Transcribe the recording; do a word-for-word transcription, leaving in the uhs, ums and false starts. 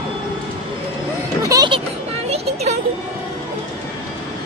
Wait, Mommy, don't.